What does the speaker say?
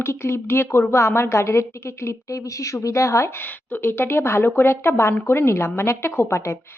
কি ক্লিপ দিয়ে করব, আমার গার্ডারের থেকে ক্লিপটাই বেশি সুবিধা হয়। তো এটা দিয়ে ভালো করে একটা বান করে নিলাম, মানে একটা খোপা টাইপ।